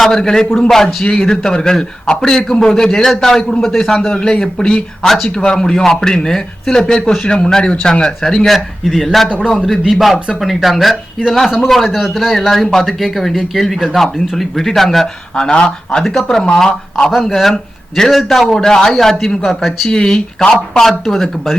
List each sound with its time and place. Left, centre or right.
0.0 s a man's voice: centre
8.5 s speech: centre
15.4 s a man's voice: centre
16.0 s a man's voice: centre
17.1 s a man's voice: centre
19.9 s a man's voice: centre